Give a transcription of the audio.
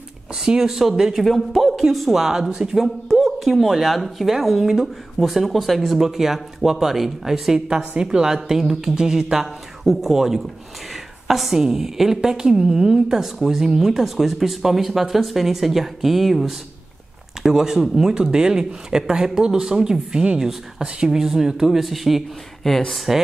Se o seu dedo tiver um pouquinho suado, se tiver um pouquinho molhado, tiver úmido, você não consegue desbloquear o aparelho. Aí você está sempre lá tendo que digitar o código. Assim, ele peca em muitas coisas, principalmente para transferência de arquivos. Eu gosto muito dele, é para reprodução de vídeos, assistir vídeos no YouTube, assistir séries.